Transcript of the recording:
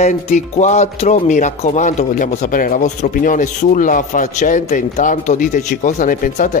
24. Mi raccomando, vogliamo sapere la vostra opinione sulla faccenda. Intanto diteci cosa ne pensate.